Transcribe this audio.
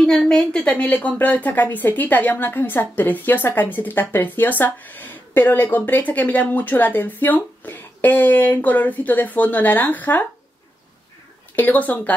Finalmente también le he comprado esta camisetita. Había unas camisas preciosas, camisetitas preciosas, pero le compré esta que me llama mucho la atención, en colorcito de fondo naranja. Y luego son